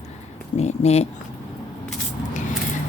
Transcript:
นี่